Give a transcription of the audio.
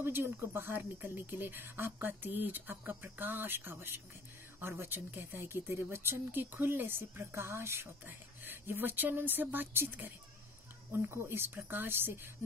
प्रभु जी उनको बाहर निकलने के लिए आपका तेज, आपका प्रकाश आवश्यक है। और वचन कहता है कि तेरे वचन के खुलने से प्रकाश होता है। ये वचन उनसे बातचीत करे, उनको इस प्रकाश से।